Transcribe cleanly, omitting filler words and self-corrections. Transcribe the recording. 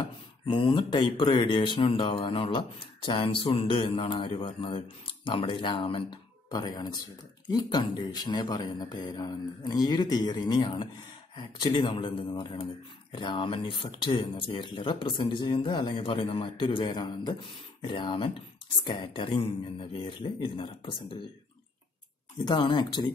മൂന്ന് type radiation ഉണ്ടാവാനുള്ള chance ഉണ്ട് എന്നാണ് ആര് പറഞ്ഞത്? നമ്മുടെ രാമൻ പറയുകയാണ് ചെയ്തത്. ഈ കണ്ടീഷനെ പറയുന്ന പേരാണെന്ന്, അല്ലെങ്കിൽ ഈ ഒരു തിയറിനെയാണ് ആക്ച്വലി നമ്മൾ എന്തെന്ന് പറയണത്, രാമൻ ഇഫക്റ്റ് എന്ന പേരിൽ റെപ്രസെന്റ് ചെയ്യുന്നത്. അല്ലെങ്കിൽ പറയുന്ന മറ്റൊരു പേരാണെന്ത്, രാമൻ സ്കാറ്ററിംഗ് എന്ന പേരിൽ ഇതിനെ റെപ്രസെന്റ് ചെയ്യുന്നത്. ഇതാണ് ആക്ച്വലി.